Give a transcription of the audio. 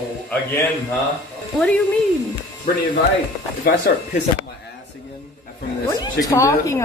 Again, huh? What do you mean? Brittany, if I start pissing on my ass again from this chicken dip. What are you talking